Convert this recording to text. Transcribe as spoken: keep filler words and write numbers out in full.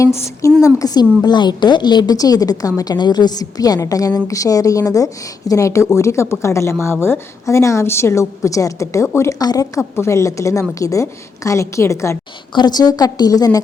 Friends, ഇന്ന് നമുക്ക് സിമ്പിളായിട്ട് ലഡു ചെയ്തെടുക്കാൻ പറ്റുന്ന ഒരു റെസിപ്പിയാണ് കേട്ടോ ഞാൻ നിങ്ങൾക്ക് ഷെയർ ചെയ്യണത്. ഇതിനായിട്ട് ഒരു കപ്പ് കടലമാവ്, അതിനാവശ്യമുള്ള ഉപ്പ് ചേർത്തിട്ട് ഒരു അര കപ്പ് വെള്ളത്തിൽ നമുക്കിത് കലക്കിയെടുക്കാം. കുറച്ച് കട്ടിയിൽ തന്നെ.